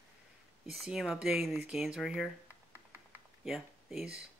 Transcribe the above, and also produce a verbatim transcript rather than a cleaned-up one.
You see him updating these games right here? Yeah, these.